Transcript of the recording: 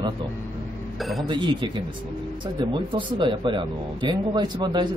なと。本当にいい経験です、本当に。それでもう一つがやっぱり言語が一番大事。